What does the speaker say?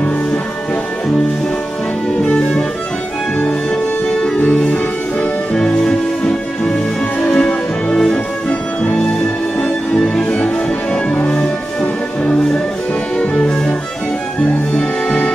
(no speech)